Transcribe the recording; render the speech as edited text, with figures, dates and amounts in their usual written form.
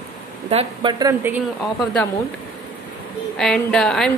That butter I'm taking off of the amount, and I'm